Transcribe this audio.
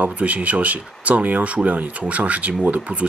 发布最新消息，藏羚羊数量已从上世纪末的不足。